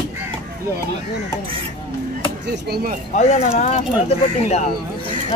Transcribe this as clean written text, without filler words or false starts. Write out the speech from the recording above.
இல்லை, வரல. சரி, போதுமா? அவ்வளோதானா? போட்டீங்களா?